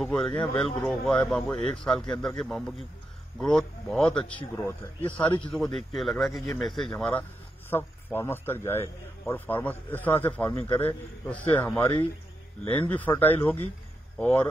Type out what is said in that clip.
को लगे well grow हुआ है बाम्बू, एक साल के अंदर के बाम्बू की ग्रोथ बहुत अच्छी ग्रोथ है। ये सारी चीज़ों को देखते हुए लग रहा है कि ये मैसेज हमारा सब फार्मर्स तक जाए और फार्मर्स इस तरह से फार्मिंग करे तो उससे हमारी लैंड भी फर्टाइल होगी और।